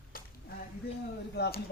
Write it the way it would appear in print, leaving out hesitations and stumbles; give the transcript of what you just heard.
ഇത് ഒരു ഗ്ലാസ്സിന്.